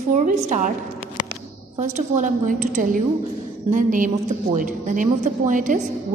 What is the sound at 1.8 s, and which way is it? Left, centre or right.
A woman's voice, right.